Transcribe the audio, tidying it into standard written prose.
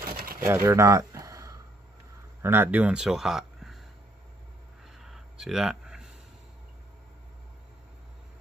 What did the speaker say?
Yeah, they're not doing so hot. See that?